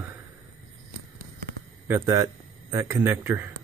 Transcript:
Got that connector.